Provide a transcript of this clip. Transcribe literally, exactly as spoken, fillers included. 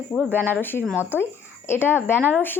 পুরো বেনারসির মতোই। এটা বেনারসি।